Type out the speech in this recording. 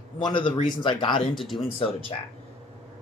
One of the reasons I got into doing Soda Chat.